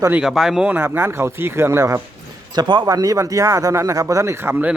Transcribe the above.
ตอนนี้กับบ่ายโมงนะครับ งานเขาที่เครื่องแล้วครับ เฉพาะวันนี้วันที่ 5 เท่านั้นนะครับเพราะท่านได้คำเลย